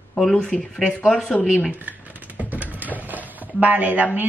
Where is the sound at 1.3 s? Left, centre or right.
Centre.